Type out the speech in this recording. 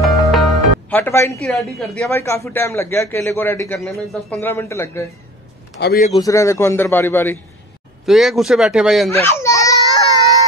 हट भाई इनकी रेडी कर दिया भाई, काफी टाइम लग गया केले को रेडी करने में, 10-15 मिनट लग गए। अब ये घुस रहे हैं देखो अंदर बारी बारी, तो ये घुसे बैठे भाई अंदर।